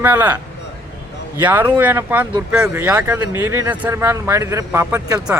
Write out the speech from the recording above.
ಮೇಲೆ ಯಾರೂ ಏನಪ್ಪ ಅಂತ ದುರುಪಯೋಗ, ಯಾಕಂದ್ರೆ ನೀರಿನ ಹೆಸರ ಮೇಲೆ ಮಾಡಿದರೆ ಪಾಪದ ಕೆಲಸ.